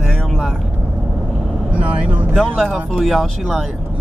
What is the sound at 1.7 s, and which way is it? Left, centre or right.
Speech, right.